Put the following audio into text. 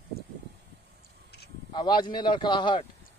आवाज़ में लड़खड़ाहट।